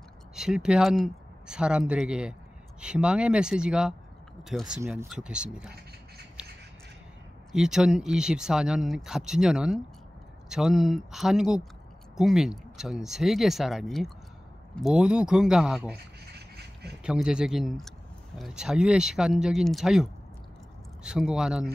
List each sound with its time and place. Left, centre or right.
0.4 s speech: centre
7.5 s speech: centre
15.9 s duck: right
17.0 s speech: centre